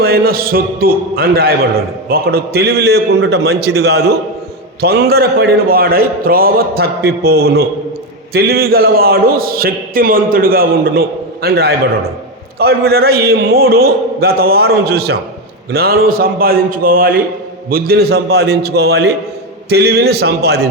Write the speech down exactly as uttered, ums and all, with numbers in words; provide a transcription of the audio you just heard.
సొత్తు అని రాయబడింది. ఒకడు తెలివి లేకుండుట మంచిది కాదు, తొందరపడిన వాడై త్రోవ తప్పిపోవును. తెలివి గలవాడు శక్తిమంతుడుగా ఉండును అని రాయబడడం. కాబట్టి వీళ్ళరా, ఈ మూడు గత వారం చూసాం. జ్ఞానం సంపాదించుకోవాలి, బుద్ధిని సంపాదించుకోవాలి, తెలివిని సంపాదించుకోవాలి.